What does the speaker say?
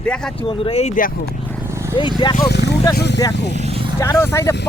দেখাচ্ছি বন্ধুরা, এই দেখো, এই দেখো ভিউটা শুধু দেখো, চারো সাইডে।